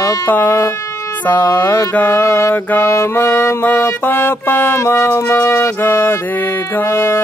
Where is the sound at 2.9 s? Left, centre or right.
Left.